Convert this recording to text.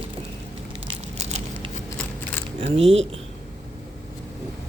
อันนี้